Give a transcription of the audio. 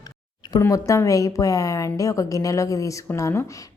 ఇప్పుడు మొత్తం వేగిపోయాయండి. ఒక గిన్నెలోకి తీసుకున్నాను.